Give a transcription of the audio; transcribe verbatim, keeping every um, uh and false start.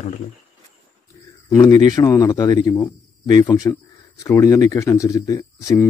പറഞ്ഞിട്ടുള്ളത്. നമ്മൾ നിരീക്ഷണമൊന്നും നടത്താതിരിക്കുമ്പോൾ wave function സ്ക്രോഡിഞ്ചറിന്റെ equation അനുസരിച്ചിട്ട് സിം.